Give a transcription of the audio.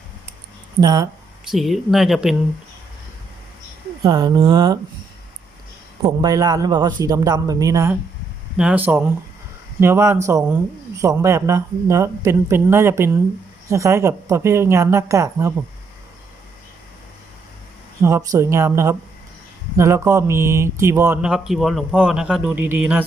นะฮะสีน่าจะเป็น เนื้อ ผงใบลานหรือเปล่าก็สีดำๆแบบนี้นะ นะสอง เนื้อว่านสองแบบนะเป็นน่าจะเป็นคล้ายๆกับประเภทงานหน้ากากนะครับผม นะครับ สวยงามนะครับ นะแล้วก็มีจีวรนะครับ จีวรหลวงพ่อนะครับ ดูดีๆนะ